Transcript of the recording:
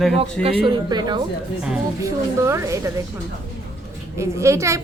মক্কা শরীফ, এটাও খুব সুন্দর। এটা দেখুন, এইটাই।